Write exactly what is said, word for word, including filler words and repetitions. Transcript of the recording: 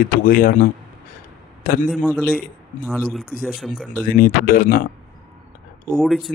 എത്തുകയാണ്. തന്റെ മകളെ നാളുകൾക്ക് ശേഷം കണ്ടതിനെ തുടർന്ന് ഓടിച്ചെന്ന്.